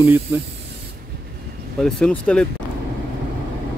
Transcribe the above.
Bonito, né? Parecendo uns tele.